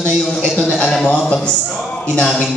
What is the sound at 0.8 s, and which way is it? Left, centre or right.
Speech, centre.